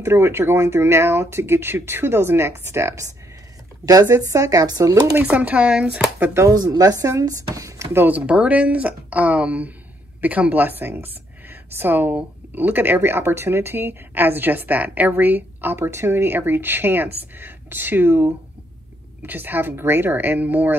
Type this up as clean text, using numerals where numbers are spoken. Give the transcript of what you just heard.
Through what you're going through now to get you to those next steps. Does it suck? Absolutely sometimes, but those lessons, those burdens, become blessings. So look at every opportunity as just that. Every opportunity, every chance to just have greater and more.